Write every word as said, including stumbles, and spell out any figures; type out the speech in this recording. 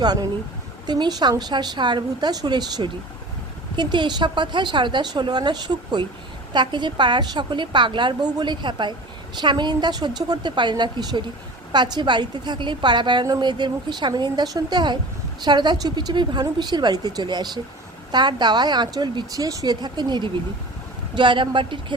জননী, তুমি সংসার সারভূতা সুরেশ্বরী। কিন্তু এসব কথায় সারদার ষোলো আনার সুখ কই? তাকে যে পাড়ার সকলে পাগলার বউ বলে খেপায়। স্বামী নিন্দা সহ্য করতে পারে না কিশোরী। পাছে বাড়িতে থাকলেই পাড়া বেড়ানো মেয়েদের মুখে স্বামী নিন্দা শুনতে হয়। সারদা চুপি চুপি ভানু পিসির বাড়িতে চলে আসে। তার দাওয়ায় আঁচল বিছিয়ে শুয়ে থাকে নিরিবিলি। জয়রামবাটির।